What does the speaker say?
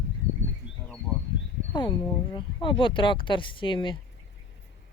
Такі тарабани. А може. Або трактор з тими.